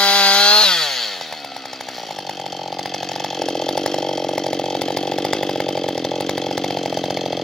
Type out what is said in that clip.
(no speech)